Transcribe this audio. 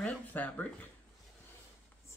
Red fabric.